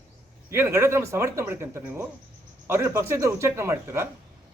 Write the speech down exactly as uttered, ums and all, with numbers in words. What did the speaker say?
ಏನು ಗಣೇಶ ಸಮರ್ಥನೆ ಮಾಡ್ಕೊಂತಾರೆ ನೀವು? ಅವ್ರನ್ನ ಪಕ್ಷದಿಂದ ಉಚ್ಚಾಟನೆ ಮಾಡ್ತೀರಾ?